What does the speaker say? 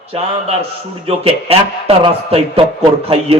চাঁদ আর সূর্যকে একটা রাস্তায় টক্কর খাইয়ে।